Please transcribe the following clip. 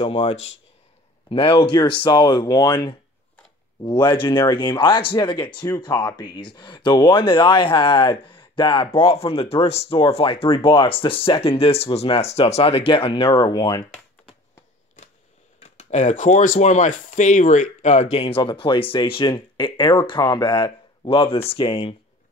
So much. Metal Gear Solid 1, legendary game. I actually had to get two copies. The one that I had that I bought from the thrift store for like $3, the second disc was messed up, so I had to get another one. And of course, one of my favorite games on the PlayStation, Air Combat. Love this game.